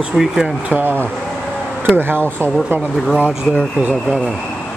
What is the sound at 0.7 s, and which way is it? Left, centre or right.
Speech, right.